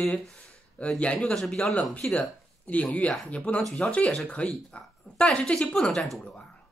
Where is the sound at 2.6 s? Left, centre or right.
Left; by 6.1 s centre.